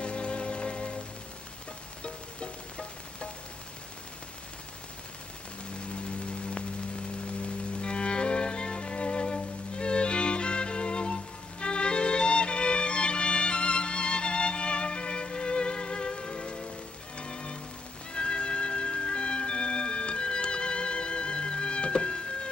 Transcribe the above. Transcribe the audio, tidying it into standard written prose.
(no speech)